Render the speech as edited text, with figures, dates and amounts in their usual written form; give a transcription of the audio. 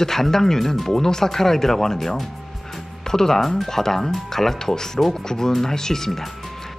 단당류는 모노사카라이드라고 하는데요. 포도당, 과당, 갈락토스로 구분할 수 있습니다.